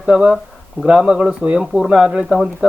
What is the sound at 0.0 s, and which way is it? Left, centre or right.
Speech, centre.